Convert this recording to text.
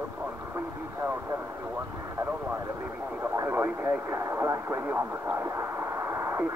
On Freeview Channel 71 and online at bbc.co.uk/Radio Humberside.